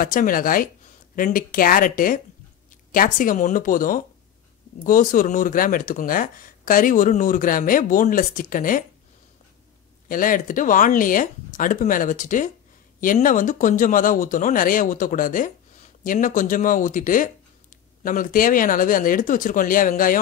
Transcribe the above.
பச்சை மிளகாய், 2 carrot, capsicum 1 போதும், கோஸ் ஒரு 100 கிராம் எடுத்துக்கோங்க, கறி ஒரு 100 gram, boneless chicken எல்லாம் எடுத்துகிட்டு வான்லியை அடுப்பு மேலே வச்சுட்டு எண்ணெய் வந்து கொஞ்சமாக தான் ஊற்றணும், நிறையா ஊற்றக்கூடாது. எண்ணெய் கொஞ்சமாக ஊற்றிட்டு நம்மளுக்கு தேவையான அளவு அந்த எடுத்து வச்சுருக்கோம் இல்லையா வெங்காயம்.